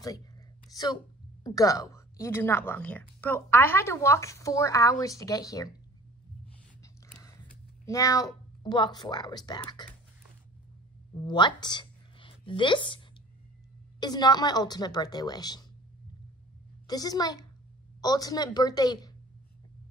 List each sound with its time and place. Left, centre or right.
0.0 s a sound: centre
1.4 s a woman's voice: centre
6.8 s a sound: centre
7.8 s a woman's voice: centre
11.1 s a woman's voice: centre
16.8 s a woman's voice: centre